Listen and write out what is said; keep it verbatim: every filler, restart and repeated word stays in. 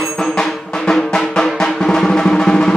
(no speech)